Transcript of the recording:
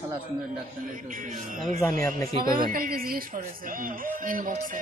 আমি জানি আপনি কি করবেন। সবাই আমাকে কালকে জিজ্ঞেস করেছে ইনবক্সে।